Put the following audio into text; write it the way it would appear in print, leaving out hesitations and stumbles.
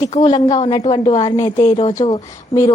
ప్రతికూలంగా ఉన్నటువంటి వారిని అయితే ఈరోజు మీరు.